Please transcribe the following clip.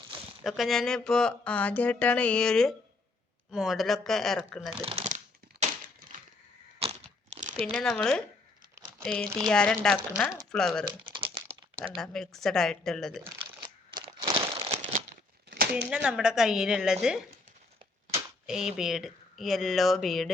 ഇതൊക്കെ ഞാനിപ്പോൾ ആദ്യമായിട്ടാണ് ഈ ഒരു മോഡലൊക്കെ ഇറക്കുന്നത്. പിന്നെ നമ്മൾ ഈ ടിയാര ഉണ്ടാക്കുന്ന ഫ്ലവർ കണ്ട മിക്സഡ് ആയിട്ടുള്ളത്. പിന്നെ നമ്മുടെ കയ്യിലുള്ളത് ഈ Bede, yellow Bede.